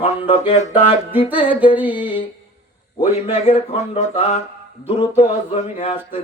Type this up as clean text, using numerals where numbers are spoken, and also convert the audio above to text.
খণ্ডকে ডাক দিতে দেরি, ওই মেঘের খণ্ডটা দ্রুত জমিনে আসতে।